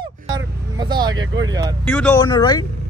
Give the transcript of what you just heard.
यार मजा आ गया, गुड यार। You the owner, right?